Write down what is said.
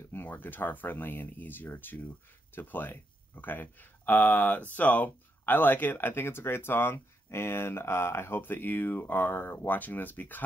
more guitar friendly and easier to play. Okay, so I like it. I think it's a great song, and I hope that you are watching this because